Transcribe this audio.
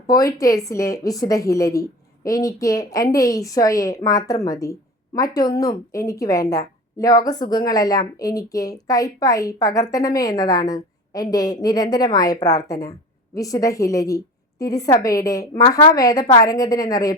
പോയിറ്റേഴ്സിലെ വിശുദ്ധ ഹിലരി. എനിക്ക് എന്റെ ഈശോയെ മാത്രം മതി, മറ്റൊന്നും എനിക്ക് വേണ്ട. ലോകസുഖങ്ങളെല്ലാം എനിക്ക് കയ്പായി പകർത്തണമേ എന്നതാണ് എന്റെ നിരന്തരമായ പ്രാർത്ഥന. വിശുദ്ധ ഹിലരി തിരുസഭയുടെ മഹാവേദപാരംഗതനെന്നറിയപ്പെടുന്ന.